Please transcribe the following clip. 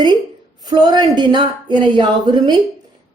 புளோரண்டினா என யாவருமே.